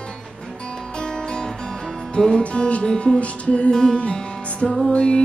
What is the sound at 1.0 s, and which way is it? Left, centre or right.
Music, centre.